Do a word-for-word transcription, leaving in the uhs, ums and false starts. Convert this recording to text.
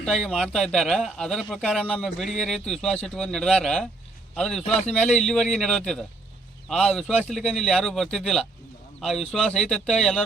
ಆಗಿ ಮಾಡ್ತಾ ಇದ್ದಾರೆ. ಅದರ ಪ್ರಕಾರ ನಮ್ಮ ಬೀಳಿಗೆ ರೈತ ವಿಶ್ವಾಸ ಇಟ್ಕೊಂಡು ನಡೆದಾರ. ಅದರ ವಿಶ್ವಾಸ ಮೇಲೆ ಇಲ್ಲಿವರೆಗೆ ನಡೆದತ್ತಿದೆ. ಆ ವಿಶ್ವಾಸ ಇಲ್ಲಿಕಂದ್ರೆ ಇಲ್ಲಿ ಯಾರೂ ಬರ್ತಿದ್ದಿಲ್ಲ. ಆ ವಿಶ್ವಾಸ ಐತತ್ತ ಎಲ್ಲರೂ.